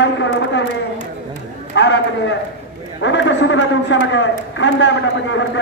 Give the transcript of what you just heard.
Michael ඔබටයි මේ ආරාධනය. ඔබට සුබ පැතුම් සමග කණ්ඩායමට අපගේ හෘදය.